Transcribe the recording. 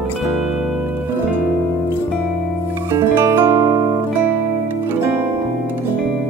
(no speech)